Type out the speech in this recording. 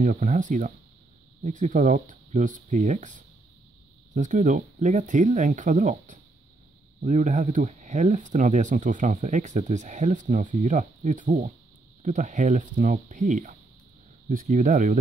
Vi gör på den här sidan. X i kvadrat plus px. Sen ska vi då lägga till en kvadrat. Och det gjorde här att vi tog hälften av det som står framför x, det vill säga hälften av 4, det är 2. Vi ska ta hälften av p. Vi skriver där, jo.